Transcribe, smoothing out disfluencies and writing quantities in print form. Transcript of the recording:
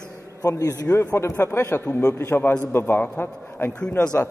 von Lisieux vor dem Verbrechertum möglicherweise bewahrt hat. Ein kühner Satz.